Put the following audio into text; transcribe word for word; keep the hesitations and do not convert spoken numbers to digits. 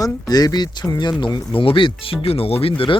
예비 청년 농, 농업인, 신규 농업인들은.